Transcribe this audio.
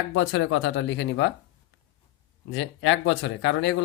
এক বছরে কথাটা লিখে নিবা, যে এক বছরে, কারণ এগুলো।